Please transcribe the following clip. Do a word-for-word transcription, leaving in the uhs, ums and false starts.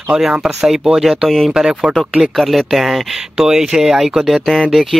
और यहाँ पर सही पोज है तो यहीं पर एक फ़ोटो क्लिक कर लेते हैं। तो इसे ए आई को देते हैं। देखिए।